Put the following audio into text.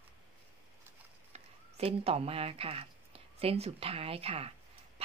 เส้นต่อมาค่ะ เส้นสุดท้ายค่ะ